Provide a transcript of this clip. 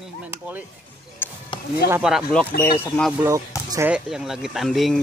Main voli. Inilah para blok B sama blok C yang lagi tanding.